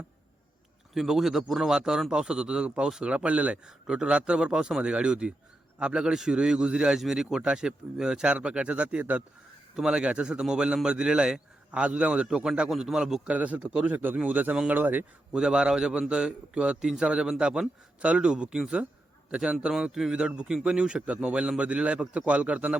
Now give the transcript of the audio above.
तुम्ही बघू शकता, पूर्ण वातावरण पावसाचं होतं, पाऊस सगळा पडलेला आहे. टोटल रात्रभर पावसामध्ये गाडी होती. आपल्याकडे शिरोही, गुजरी, अजमेरी, कोटा असे चार प्रकारच्या जाती येतात. तुम्हाला घ्यायचं असेल तर मोबाईल नंबर दिलेला आहे. आज उद्यामध्ये टोकन टाकून जर तुम्हाला बुक करायचं असेल तर करू शकता तुम्ही. उद्याचा मंगळवार आहे. उद्या 12 वाजेपर्यंत किंवा 3-4 वाजेपर्यंत आपण चालू ठेवू बुकिंगचं. त्याच्यानंतर मग तुम्ही विदाऊट बुकिंग पण येऊ शकतात. मोबाईल नंबर दिलेला आहे, फक्त कॉल करताना.